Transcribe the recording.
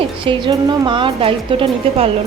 সেই জন্য মা দায়িত্বটা নিতে পারলো।